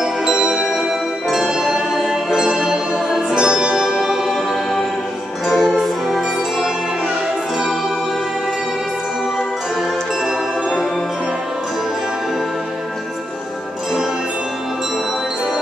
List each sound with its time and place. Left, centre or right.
0.0 s music: centre
5.5 s music: centre